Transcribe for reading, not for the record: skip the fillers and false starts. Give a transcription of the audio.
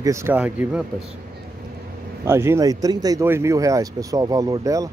Esse carro aqui, viu, rapaz? Imagina aí, 32 mil reais, pessoal, o valor dela.